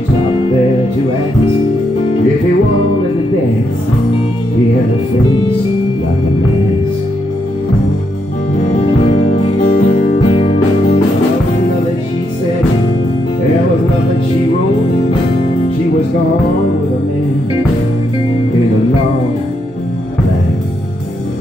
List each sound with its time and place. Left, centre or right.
9.8 s music: left